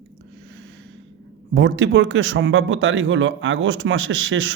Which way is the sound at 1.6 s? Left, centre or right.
Right.